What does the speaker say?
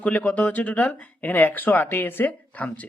করলে কত হচ্ছে টোটাল? এখানে 108-এ এসে থামছে।